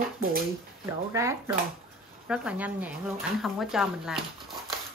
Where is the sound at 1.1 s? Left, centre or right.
Centre.